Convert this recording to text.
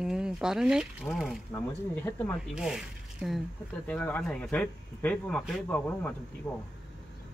빠르네. 나머지는 이제 헤드만 띄고, 헤드 떼가 안에 밸브하고 그런 것만 좀 띄고.